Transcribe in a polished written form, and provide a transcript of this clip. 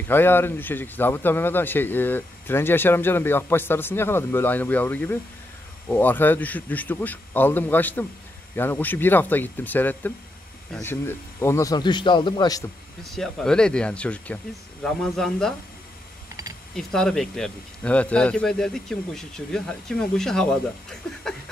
Ha yarın düşecek. Zabıta Mehmet Trenci Yaşar amcanın bir akbaş sarısını yakaladım böyle aynı bu yavru gibi. O arkaya düştü kuş. Aldım kaçtım. Yani kuşu bir hafta gittim seyrettim. Yani şimdi ondan sonra düştü aldım kaçtım. Biz şey yapardık. Öyleydi yani çocukken. Biz Ramazan'da iftarı beklerdik. Evet. Takip ederdik kim kuş uçuruyor, kimin kuşu havada.